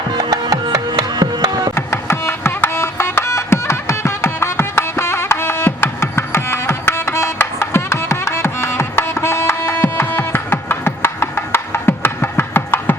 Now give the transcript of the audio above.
(no speech)